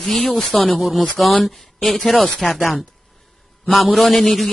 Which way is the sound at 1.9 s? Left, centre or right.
Centre.